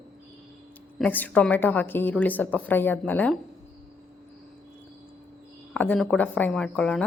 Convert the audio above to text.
Next tomato ಹಾಕಿ, ಈರುಳ್ಳಿ ಸ್ವಲ್ಪ fry ಆದಮೇಲೆ ಅದನ್ನು ಕೂಡ ಫ್ರೈ ಮಾಡ್ಕೊಳ್ಳೋಣ.